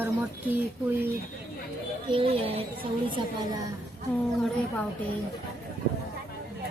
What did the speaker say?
मटकी, कुळी, केळी आहेत, चवळीचा पाला, कडवे पावटे.